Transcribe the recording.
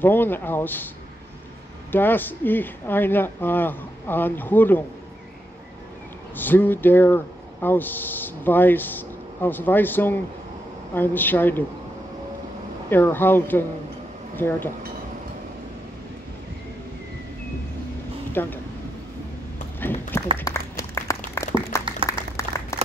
Aus, dass ich eine Anhörung zu der Ausweisung Entscheidung erhalten werde. Danke.